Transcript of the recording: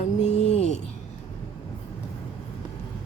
นี่